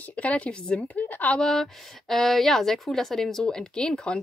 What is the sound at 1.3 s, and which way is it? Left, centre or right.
A woman's voice, centre.